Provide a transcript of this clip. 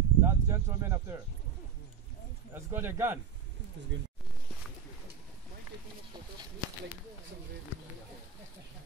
That gentleman up there has got a gun.